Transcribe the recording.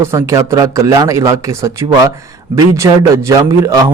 ಅಲ್ಪಸಂಖ್ಯಾತರ ಕಲ್ಯಾಣ ಇಲಾಖೆ ಸಚಿವ ಬಿಜೆಡ್ ಜಮೀರ್.